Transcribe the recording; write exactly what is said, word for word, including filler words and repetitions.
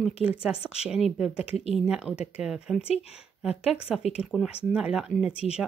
ما كيلتصقش يعني بداك الإناء وداك، فهمتي هكاك. صافي كنكونوا حصلنا على النتيجة.